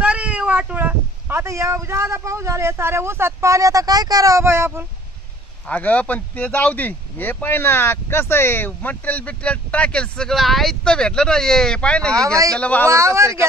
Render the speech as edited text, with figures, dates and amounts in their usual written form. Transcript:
तरी वाटुळा आता या जादा पाऊस झाला, या साऱ्या ऊसात पाणी, आता काय करावं बाई आपण? अगं पण ते जाऊ दे, हे पाय ना कसं आहे, मटेरियल बिटेरियल टाकेल सगळं आयत भेटलं ना. हे पाय ना, हे हा बाई, घेतलेलं वावर कसं आहे. वावर.